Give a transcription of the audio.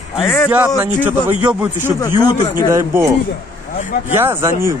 Пиздят на них, что-то выебываются, еще бьют их, не дай бог. Я за них.